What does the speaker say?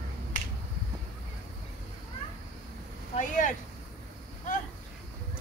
Hayır. Heh.